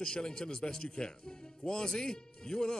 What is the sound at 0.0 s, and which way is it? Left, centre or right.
Speech, left.